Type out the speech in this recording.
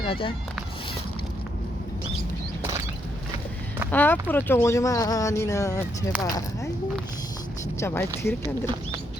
가자. 아, 앞으로 좀 오지마, 니는. 제발. 아이고, 씨, 진짜 말 더럽게 안 들어.